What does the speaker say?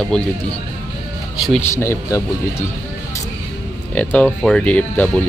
Switch na FWD. Ito for the FWD.